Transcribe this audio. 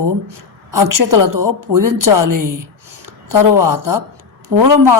అక్షతలతో పూజించాలి. తరువాత పూలమాల.